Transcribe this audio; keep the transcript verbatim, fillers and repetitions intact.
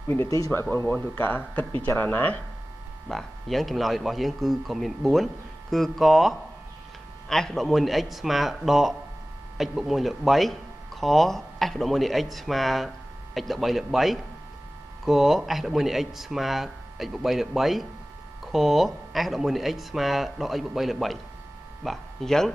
វិនាទីសម្រាប់បងប្អូនធ្វើការគិតពិចារណា។ បាទ អញ្ចឹងចម្លើយរបស់យើងគឺក៏មានបួន គឺក f ដកមួយនៃ x ស្មើដក x បូកមួយលើបី ខ f ដកមួយនៃ x ស្មើ x ដកបីលើបី គ f ដកមួយនៃ x ស្មើ x បូកបីលើបី ខ f ដកមួយនៃ x ស្មើដក x បូកបីលើបី។ បាទ អញ្ចឹង។